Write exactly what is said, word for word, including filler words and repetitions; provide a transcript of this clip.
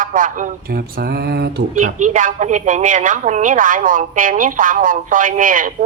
กล่ะอืม ครับสาธุครับ ที่ที่ดังเพิ่นเฮ็ดให้แม่น้ำเพิ่นมีหลายหม่องแต่มีสามหม่องซอยแม่